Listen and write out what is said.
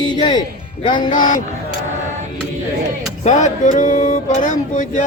जय. गंगा सद्गुरु परमपूज्य.